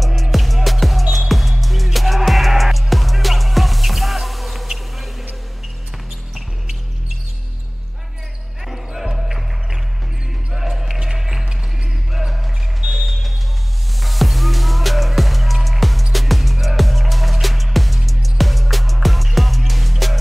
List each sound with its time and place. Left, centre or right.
0.0 s music: centre
6.3 s music: centre
8.6 s basketball bounce: centre
10.5 s basketball bounce: centre
12.8 s a sound: right
13.9 s music: centre